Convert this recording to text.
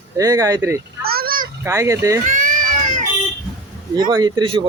ए गायत्री, काय घेते? ही बघ, ही त्रिशू.